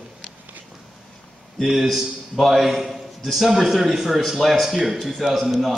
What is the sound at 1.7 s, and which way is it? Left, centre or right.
A man's voice, centre.